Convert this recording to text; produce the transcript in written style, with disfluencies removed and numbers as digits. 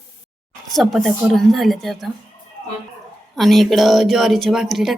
चपात्या करून झाल्या त्या आता. आणि इकडं ज्वारीच्या भाकरी टाक.